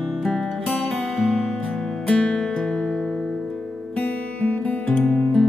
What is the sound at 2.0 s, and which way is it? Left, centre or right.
Music, left.